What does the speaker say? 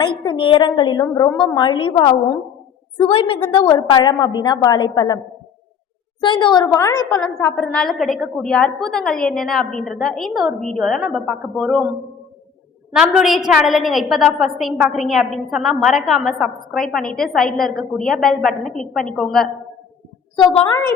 அனைத்து நேரங்களிலும் ரொம்ப மலிவாகவும் சுவை மிகுந்த ஒரு பழம் அப்படின்னா வாழைப்பழம். ஸோ இந்த ஒரு வாழைப்பழம் சாப்பிட்றதுனால கிடைக்கக்கூடிய அற்புதங்கள் என்னென்ன அப்படின்றத இந்த ஒரு வீடியோவில் நம்ம பார்க்க போகிறோம். நம்மளுடைய சேனலை நீங்கள் இப்போ தான் ஃபஸ்ட் டைம் பார்க்குறீங்க அப்படின்னு சொன்னால் மறக்காமல் சப்ஸ்கிரைப் பண்ணிவிட்டு சைடில் இருக்கக்கூடிய பெல் பட்டனை கிளிக் பண்ணிக்கோங்க. ஸோ வாழை